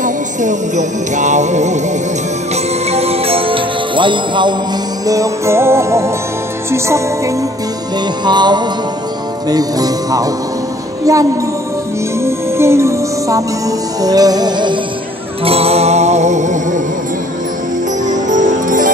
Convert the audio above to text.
相擁有，為求原諒我，誅心經別離後，未回頭，因已經心傷透。